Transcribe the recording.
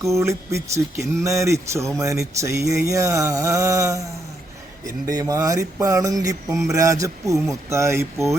കുളിപ്പിച്ച് കിന്നരിച്ചോമനിച്ചയ്യാ, എന്റെ മാരിപ്പാളുങ്കിപ്പം രാജപ്പൂ മുത്തായി പോയി.